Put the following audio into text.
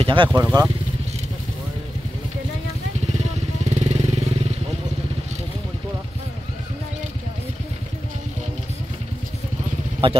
Chẳng cái khổ rồi có.